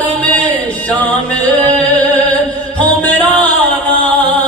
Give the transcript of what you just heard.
में शामिल हो मेरा नाम।